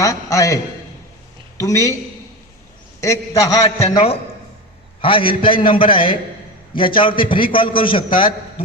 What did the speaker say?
आहे. तुम्ही 11098 हा हेल्पलाईन नंबर आहे, याच्यावरती फ्री कॉल करू शकतात.